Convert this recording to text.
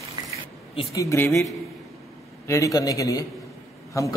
इसकी gravy ready करने के लिए हम।